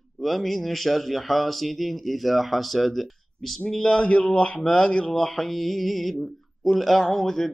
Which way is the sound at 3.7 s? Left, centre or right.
Centre.